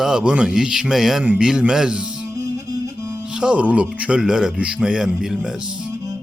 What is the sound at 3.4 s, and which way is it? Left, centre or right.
A man's voice, centre.